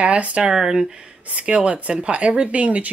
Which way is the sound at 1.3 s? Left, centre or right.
Right.